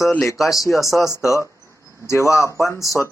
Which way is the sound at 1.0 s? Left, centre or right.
Left.